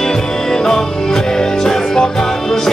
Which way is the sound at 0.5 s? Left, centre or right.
Centre.